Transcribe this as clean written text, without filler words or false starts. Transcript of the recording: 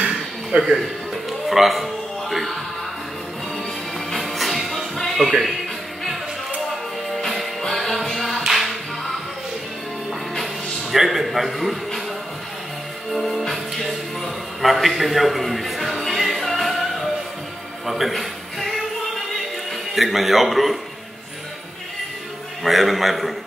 Oké. Vraag 3. Oké. Jij bent mijn broer, maar ik ben jouw broer niet. Wat ben ik? Ik ben jouw broer, maar jij bent mijn broer niet.